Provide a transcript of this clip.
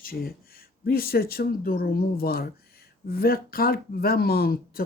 Bir seçim durumu var ve kalp ve mantık.